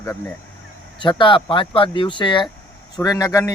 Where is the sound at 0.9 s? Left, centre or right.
Centre.